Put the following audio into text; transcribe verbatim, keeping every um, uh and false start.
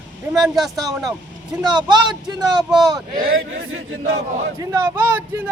Demand చేస్తా ఉన్నాం. జిందాబాద్, జిందాబాద్, జిందాబాద్, జిందాబాద్.